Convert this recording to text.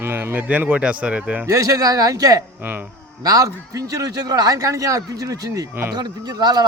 మీరు దేనికి ఓటేస్తారు అయితే? వేసేది ఆయనకే. నాకు పింఛను వచ్చేది కూడా ఆయన కాడి నుంచి నాకు పింఛను వచ్చింది, అందుకంటే పింఛను రాలే.